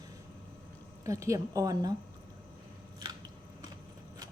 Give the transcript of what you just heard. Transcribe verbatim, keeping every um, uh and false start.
กระเทียมอ่อนเนาะ